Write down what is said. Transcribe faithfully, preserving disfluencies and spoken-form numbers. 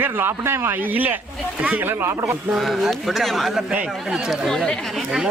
లోపల ఇల్లే ఇలా లోపల.